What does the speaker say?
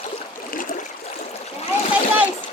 Kain tayo, guys.